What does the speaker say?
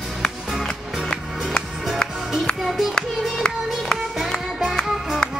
いつだって君の味方だから。